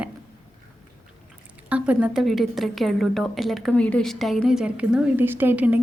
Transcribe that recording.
അപ്പോൾ ഇന്നത്തെ വീഡിയോ ഇത്രയൊക്കെ ഉള്ളൂ കേട്ടോ. എല്ലാവർക്കും വീഡിയോ ഇഷ്ടമായി എന്ന് വിചാരിക്കുന്നു. വീഡിയോ ഇഷ്ടമായിട്ടുണ്ടെങ്കിൽ.